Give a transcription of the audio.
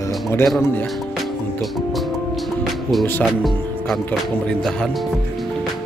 Modern ya untuk urusan kantor pemerintahan.